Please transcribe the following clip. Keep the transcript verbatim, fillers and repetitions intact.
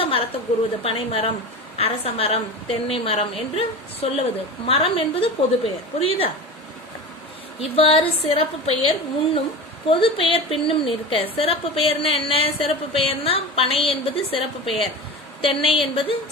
மரத்தை கூறுவது. பனை மரம், அரச மரம், தென்னை மரம் என்று சொல்லுவது. மரம் என்பது பொது பெயர். புரியுதா? இவ்வாறு சிறப்பு பெயர் முன்னும் பொது பெயர் பின்னும் நிற்க. சிறப்பு பெயர்னா என்ன? சிறப்பு பெயர்னா பனை என்பது சிறப்பு பெயர், தென்னை என்பது.